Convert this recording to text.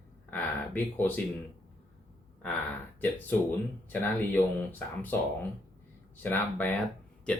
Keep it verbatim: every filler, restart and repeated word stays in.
อ่าบิ๊กโคซิน อ่าเจ็ดศูนย์ ชนะลียง สามสอง ชนะแบด